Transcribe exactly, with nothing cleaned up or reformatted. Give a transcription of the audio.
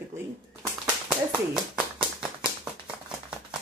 Let's see.